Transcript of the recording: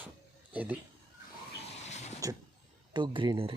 ఇది చుట్టూ గ్రీనరీ.